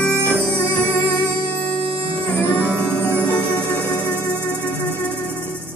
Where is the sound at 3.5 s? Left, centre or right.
Right.